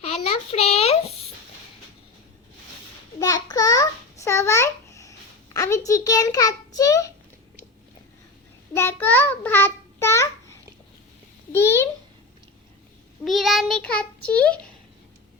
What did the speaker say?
Hello friends, দেখো সবাই, আমি চিকেন খাচ্ছি। দেখো ভাতটা, ডিম, বিরিয়ানি খাচ্ছি।